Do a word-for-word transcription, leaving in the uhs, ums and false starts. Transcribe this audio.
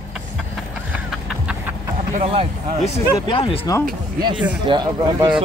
This is the pianist, no? Yes. Yeah, but